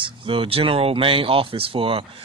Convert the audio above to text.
The general main office for